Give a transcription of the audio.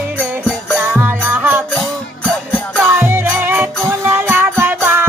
রে যায়া তু রে কুলে।